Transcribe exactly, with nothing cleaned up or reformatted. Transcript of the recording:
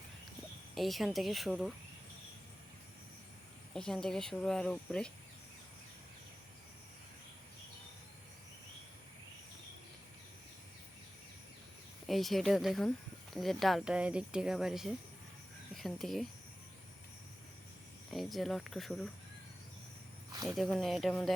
এইখান থেকে শুরু, এখান থেকে শুরু আর উপরে। এই সাইডেও দেখুন যে ডালটা এদিক থেকে বাড়িছে, এখান থেকে এই যে লটকা শুরু। এই দেখুন এটার মধ্যে।